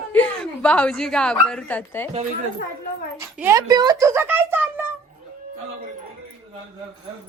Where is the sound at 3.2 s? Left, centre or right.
Centre.